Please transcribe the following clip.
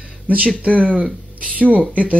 Значит, все это